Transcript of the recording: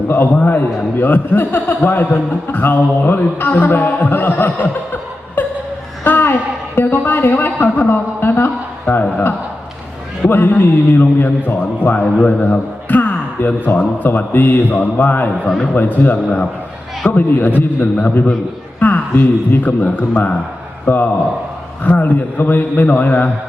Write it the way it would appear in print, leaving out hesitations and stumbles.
ผมก็เอาไหว้อย่างเดียว ไหว้จนเข่าเขาเลยเป็นแบบ ได้ เดี๋ยวก็มาเดี๋ยวก็มาเขาทะลองแล้วเนาะ ใช่ครับทุกวันนี้มีโรงเรียนสอนควายด้วยนะครับ ค่ะ เรียนสอนสวัสดี สอนไหว้สอนให้ควายเชื่องนะครับ ก็เป็นอีกอาชีพหนึ่งนะครับพี่เบิ้ง ค่ะ ที่กำเนิดขึ้นมา ก็ค่าเรียนก็ไม่น้อยนะ